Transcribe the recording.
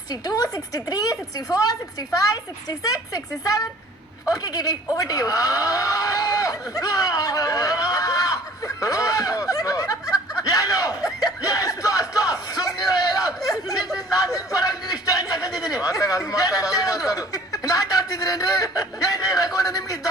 62, 63, 64, 65, 66, 67. Okay Gilli, over to you. Slow, slow. ಏನು? ಎಷ್ಟು ಅಷ್ಟು ಸುಮ್ಮನೆ? ನಾನ್ ನಿನ್ ಪರವಾಗಿ ನಿನಗೆ ಸ್ಟ್ಯಾಂಡ್ ತಗೊಂಡಿದ್ದೀನಿ. ಮಾತಾಡು, ಅಲ್ಲಿ ಮಾತಾಡು, ಅಲ್ಲಿ ಮಾತಾಡು. ನಾಟ ಆಡ್ತಿದ್ರೇನ್ರಿ? ಏನ್ರಿ ರಘುವಣ್ಣ ನಿಮ್ಗೆ?